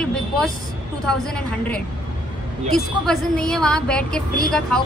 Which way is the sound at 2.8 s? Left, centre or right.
Centre.